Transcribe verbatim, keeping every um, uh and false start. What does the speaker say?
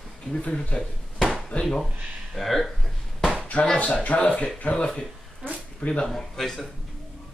Keep your face protected. There you go. That hurt? Try left side. Try left kick. Try left kick. Bring it down more. Place it.